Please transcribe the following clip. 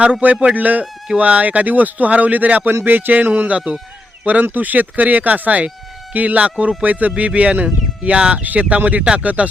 10 रुपये पडलं किंवा एखादी वस्तू हरवली तरी आपण बेचैन होऊन जातो, परंतु शेतकरी एक असा आहे की लाखो रुपयाचं बी बियाणं या शेतामध्ये टाकत असतो.